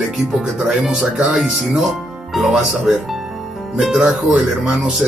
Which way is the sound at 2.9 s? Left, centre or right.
Centre.